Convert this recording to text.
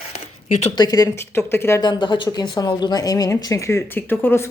YouTube'dakilerin TikTok'takilerden daha çok insan olduğuna eminim. Çünkü TikTok orospu.